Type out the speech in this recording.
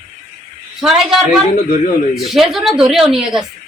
সরাই দেওয়ার পর সেজন্য ধরেও নিয়ে গেছে।